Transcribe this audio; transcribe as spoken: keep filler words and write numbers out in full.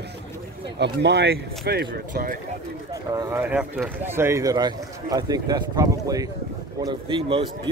Of my favorites, I, uh, I have to say that I, I think that's probably one of the most beautiful.